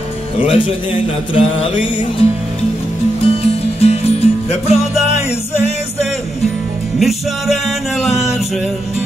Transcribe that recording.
Ležanje na travi, ne prodaj zvezde, ni šarene laže.